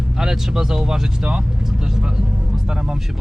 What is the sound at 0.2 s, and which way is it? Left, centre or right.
Speech, centre.